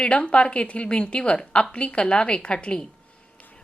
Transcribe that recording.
Freedom park येथील भिंतीवर आपली कला रेखाटली.